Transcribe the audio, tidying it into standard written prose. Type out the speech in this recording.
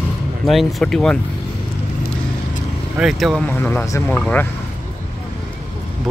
9:41. Aru etia para moikhan ola ase mall para.